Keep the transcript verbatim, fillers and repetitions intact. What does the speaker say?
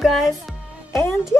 Guys. And yeah.